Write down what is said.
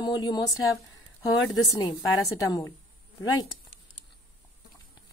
You must have heard this name, paracetamol, right?